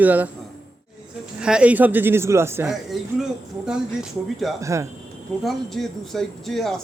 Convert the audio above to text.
দাদা। হ্যাঁ, এই সব যে জিনিসগুলো আসছে, হ্যাঁ, এইগুলো টোটাল যে ছবিটা, হ্যাঁ, টোটাল যে দু সাইড যে।